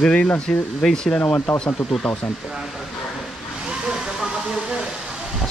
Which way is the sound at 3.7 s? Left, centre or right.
Centre.